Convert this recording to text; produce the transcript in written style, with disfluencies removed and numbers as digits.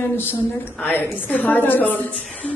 Միանշանակ։ Այո, իսկ հաջորդ։